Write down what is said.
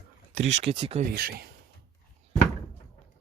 Трішки цікавіший.